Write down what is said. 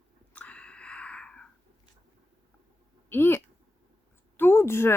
І тут же.